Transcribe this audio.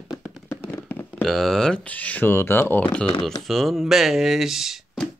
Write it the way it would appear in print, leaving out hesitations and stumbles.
4. Şu da ortada dursun. 5.